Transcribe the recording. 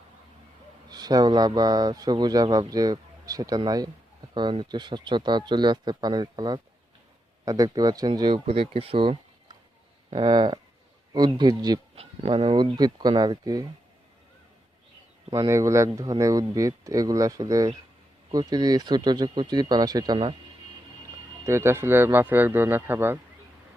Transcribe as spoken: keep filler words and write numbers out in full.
শ্যাওলা বা সবুজ ভাব যে সেটা নাই, এখন একটু স্বচ্ছতা চলে আসছে পানির কালার। আর দেখতে পাচ্ছেন যে উপরে কিছু উদ্ভিদ জীব, মানে উদ্ভিদ কণা আর কি, মানে এগুলো এক ধরনের উদ্ভিদ। এগুলো আসলে কচুরি, ছোটো যে কচুরি পানা সেটা না, তো এটা আসলে মাছের এক ধরনের খাবার।